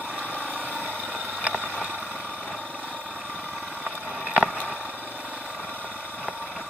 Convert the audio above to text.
(no speech)